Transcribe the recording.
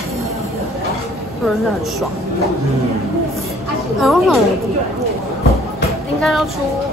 真的是很爽。哎，为什么应该要出？